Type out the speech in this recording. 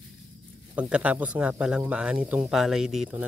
Pagkatapos nga palang maani tong palay dito na.